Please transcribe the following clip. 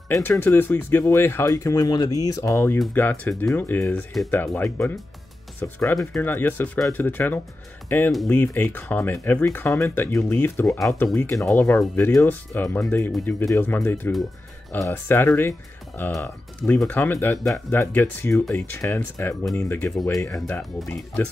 Enter into this week's giveaway. How you can win one of these, all you've got to do is hit that like button, subscribe if you're not yet subscribed to the channel, and leave a comment. Every comment that you leave throughout the week in all of our videos, Monday, we do videos Monday through Saturday. Leave a comment that gets you a chance at winning the giveaway, and that will be this.